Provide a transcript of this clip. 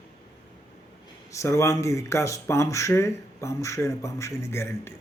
સર્વાંગી વિકાસ પામશે, પામશે અને પામશે, એની ગેરંટી.